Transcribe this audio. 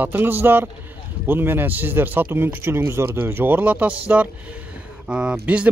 Сатыңыздар. Буну менен сиздер сатуу мүмкүнчүлүгүңүздөрдү жогорулатасыздар. Биздин.